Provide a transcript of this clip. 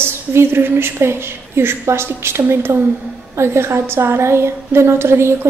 Vidros nos pés. E os plásticos também estão agarrados à areia. Ainda no outro dia,